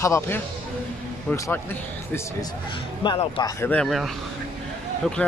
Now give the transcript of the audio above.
Pub up here, most likely. This is Matlock Bath here. There we are. Hopefully.